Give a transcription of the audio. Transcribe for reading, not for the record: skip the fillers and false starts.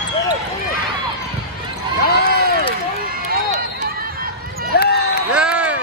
Yeah!